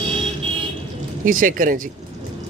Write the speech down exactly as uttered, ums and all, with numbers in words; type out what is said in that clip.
ये चेक करें जी।